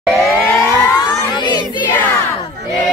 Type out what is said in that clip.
Galicia!